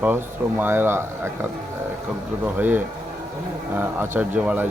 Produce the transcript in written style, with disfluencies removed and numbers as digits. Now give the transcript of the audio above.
সহস্র মায়েরা একত্রিত হয়ে আচার্যপাড়ায়।